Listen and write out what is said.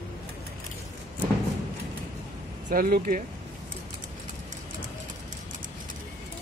Sir look here.